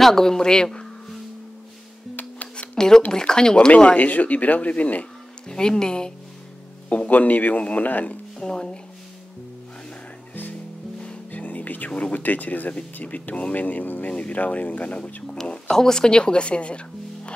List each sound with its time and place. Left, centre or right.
0.0 s a man's voice: centre
2.7 s a man's voice: centre
3.7 s speech: left
5.5 s speech: centre
6.9 s speech: left
8.4 s speech: centre
11.3 s music: left
11.9 s speech: left
15.7 s speech: centre